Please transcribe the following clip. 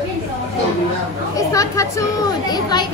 It's not cartoon. It's like.